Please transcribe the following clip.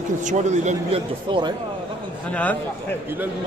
Akken tettwaliḍ, yella le miel de forêt. Anɛam. Yella le